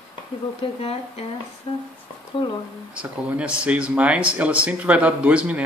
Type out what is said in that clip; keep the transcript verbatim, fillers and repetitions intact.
E vou pegar essa colônia. Essa colônia é seis mais, ela sempre vai dar dois minérios.